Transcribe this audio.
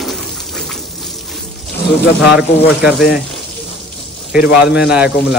तो थार को वॉश करते हैं, फिर बाद में नायक को मिला।